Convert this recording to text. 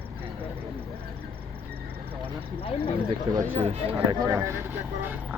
আমি দেখতে পাচ্ছি আর একটা।